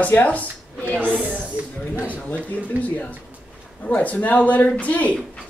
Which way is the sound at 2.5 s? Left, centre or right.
Left.